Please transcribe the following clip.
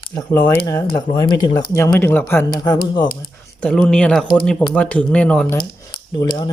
หลักร้อยนะหลักร้อยไม่ถึงหลักยังไม่ถึงหลักพันนะครับเพิ่งออกนะแต่รุ่นนี้อนาคตนี่ผมว่าถึงแน่นอนนะ ดูแล้วนะ